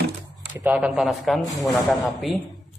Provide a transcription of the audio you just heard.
Kita akan panaskan menggunakan api.